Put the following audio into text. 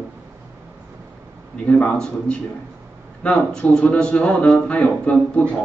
你可以把它存起来。那储存的时候呢，它有分不同。